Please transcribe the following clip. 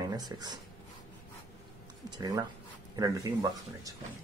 Minus x. சரிங்களா? ரெண்டுத்தையும் box பண்ணி வச்சுக்கோங்க.